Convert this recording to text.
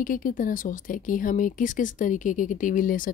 की तरह सोचते हैं कि हमें किस किस तरीके के टीवी ले सकते।